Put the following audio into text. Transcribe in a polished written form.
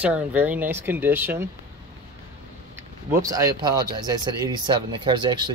Are in very nice condition. Whoops, I apologize. I said 87. The car's actually